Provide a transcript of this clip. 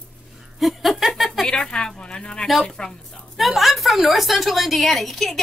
We don't have one. I'm not actually from the South. Nope, I'm from North Central Indiana. You can't get